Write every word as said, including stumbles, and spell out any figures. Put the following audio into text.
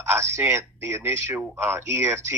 I sent the initial, uh, E F T.